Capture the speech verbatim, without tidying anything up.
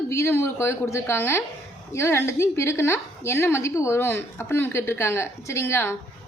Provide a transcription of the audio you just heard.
விகிதமுறு கோவை கொடுத்துருக்காங்க. இதை ரெண்டுத்தையும் பெருக்குனா என்ன மதிப்பு வரும் அப்படின்னு நம்ம கேட்டிருக்காங்க. சரிங்களா?